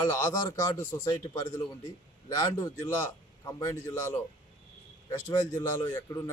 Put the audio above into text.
వాళ్ళ Aadhaar card society పరిధిలో ఉండి ల్యాండ్ జిల్లా కంబైన్డ్ జిల్లాలో వెస్ట్ జిల్లాలో ఎక్కడున్నా.